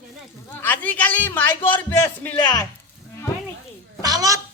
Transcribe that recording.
আজিকালি মাইকৰ বেচ মিলাই। হয় নেকি? তালত।